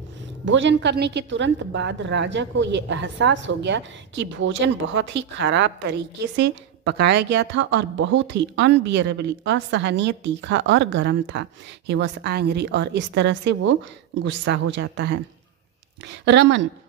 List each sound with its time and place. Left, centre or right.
0.5 s a woman's voice: right
16.3 s a woman's voice: right